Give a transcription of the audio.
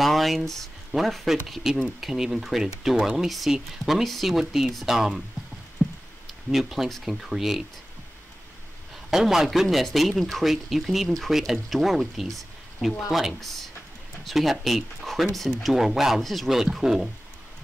Signs. I wonder if it can even create a door. Let me see what these new planks can create. Oh my goodness, they even create, you can even create a door with these new planks. So we have a crimson door. Wow, this is really cool.